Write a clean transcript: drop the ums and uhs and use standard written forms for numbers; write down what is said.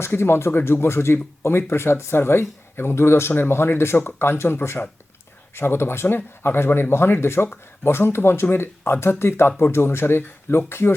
সংস্কৃতি মন্ত্রকের যুগ্ম সচিব অমিত প্রসাদ সারভাই এবং দূরদর্শনের মহানির্দেশক কাঞ্চন প্রসাদ। স্বাগত ভাষণে আকাশবাণীর মহানির্দেশক বসন্ত পঞ্চমীর আধ্যাত্মিক তাৎপর্য অনুসারে লক্ষ্মী ও